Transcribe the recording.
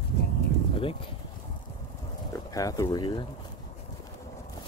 I think. Their path over here.